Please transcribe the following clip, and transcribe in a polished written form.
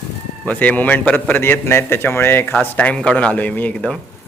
बस हे मुमेंट परत परत येत नाहीत, त्याच्यामुळे खास टाईम काढून आलो आहे मी एकदम.